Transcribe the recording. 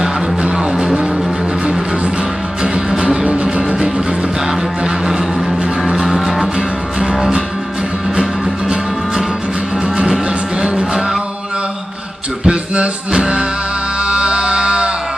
Down, the people just, and the only people just about it down. Let's get down to business now.